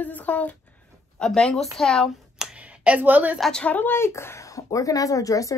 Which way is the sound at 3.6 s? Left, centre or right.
Left.